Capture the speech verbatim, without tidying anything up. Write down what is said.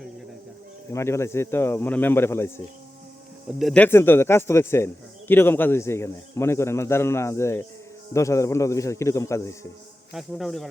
মাটি ফেলাইছে তো, মানে মেম্বারে ফেলাইছে। দে- দেখছেন তো কাজ তো দেখছেন, কীরকম কাজ হয়েছে এখানে? মনে করেন, মানে ধারণা যে দশ হাজার, পনেরো হাজার, বিশ হাজার, কীরকম কাজ হয়েছে? কাজ মোটামুটি ভালো।